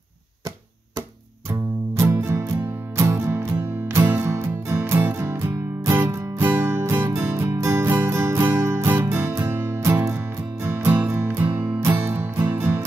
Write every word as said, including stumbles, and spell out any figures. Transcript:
(no speech)